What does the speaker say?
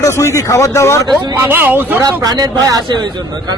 Swiggy খাবার দাবার। ওরা প্রাণের ভয় আসে ওই জন্য।